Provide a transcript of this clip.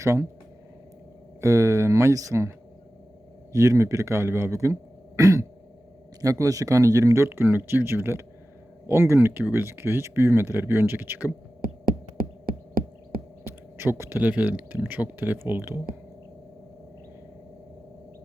Şu an Mayıs'ın 21 galiba bugün. Yaklaşık hani 24 günlük civcivler 10 günlük gibi gözüküyor. Hiç büyümediler bir önceki çıkım. Çok telef ettim. Çok telef oldu.